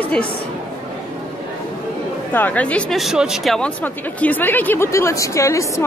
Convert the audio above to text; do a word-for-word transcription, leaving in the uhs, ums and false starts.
Здесь. Так, а здесь мешочки. А вон смотри какие, смотри, какие бутылочки, Алис.